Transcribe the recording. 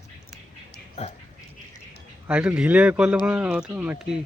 আর একটু ঢিলে করলে মনে হয় হতো নাকি?